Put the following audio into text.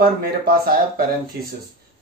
पर मेरे पास आया पैरेंथेसिस।